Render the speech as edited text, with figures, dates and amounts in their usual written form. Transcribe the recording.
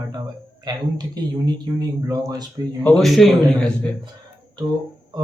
এখন থেকে unique unique blog আসবে, অবশ্যই ইউনিক আসবে। তো।